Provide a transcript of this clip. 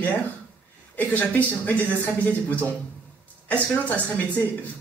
Lumière et que j'appuie sur une des extrémités du bouton, est-ce que l'autre extrémité